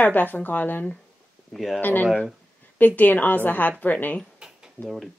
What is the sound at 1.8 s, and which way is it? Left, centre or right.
A woman's voice, left.